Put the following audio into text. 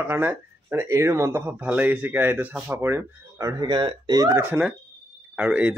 কাৰণে মানে এইৰো মনটো খুব ভাল লাগিছে, সেইটো চাফা কৰিম। আৰু সেইকাৰণে এইটো দেখিছেনে আৰু এইটো।